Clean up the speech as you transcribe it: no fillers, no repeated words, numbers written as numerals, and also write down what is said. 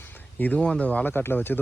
இதுவும் அந்த வாழைக்காட்டில் வச்சது.